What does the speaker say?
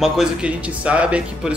Uma coisa que a gente sabe é que, por